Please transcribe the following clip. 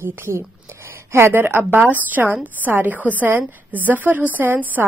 थी। हैदर अब्बास चांद, सारिक हुसैन, जफर हुसैन।